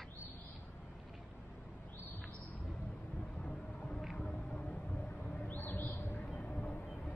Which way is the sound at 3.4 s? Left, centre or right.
Centre.